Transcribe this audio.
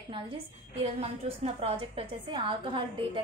Technologies. ఈరోజు మనం చూస్తున్న ప్రాజెక్ట్ వచ్చేసి ఆల్కహాల్.